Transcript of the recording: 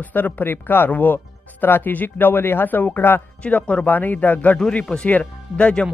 ستر فریبکار و. ستراتیژیک ډول یې هڅه وکړه چې د قربانۍ د ګډوري په څیر د.